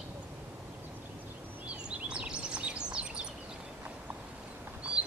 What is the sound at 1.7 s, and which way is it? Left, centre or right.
Bird, centre.